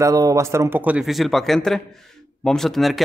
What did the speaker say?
Lado va a estar un poco difícil para que entre. Vamos a tener que